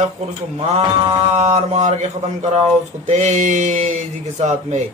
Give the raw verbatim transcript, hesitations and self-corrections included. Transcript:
और उसको मार मार के ख़त्म कराओ उसको तेजी के साथ में।